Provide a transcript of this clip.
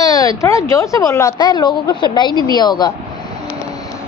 थोड़ा जोर से बोलना होता है, लोगों को सुनाई नहीं दिया होगा।